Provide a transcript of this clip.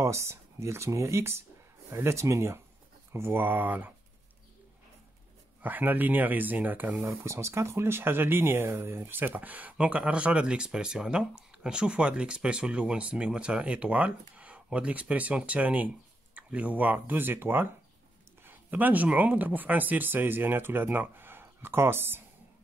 Cos ديال 8 x على 8. Voilà، إحنا linéarisينا كان la puissance 4 ولا شي حاجة linéaire يعني بسيطة. Donc نرجعوا لهاد l'expression هذا، نشوفوا هاد l'expression الأول نسميه مثلا étoile، وهاد l'expression الثاني اللي هو deux étoiles. دابا نجمعوهم ونضربو في 1 sur 16، يعني تولي عندنا ال cos.